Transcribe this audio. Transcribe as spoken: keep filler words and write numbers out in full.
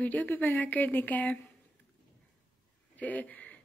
Video भी बना कर दिखाया।